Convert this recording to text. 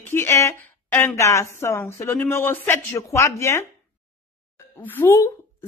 Qui est un garçon. C'est le numéro 7, je crois bien. Vous